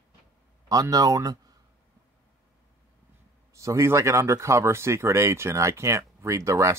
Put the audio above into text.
Unknown. So he's like an undercover secret agent. I can't read the rest.